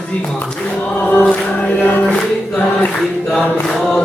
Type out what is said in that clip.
Зима. Літа, літа.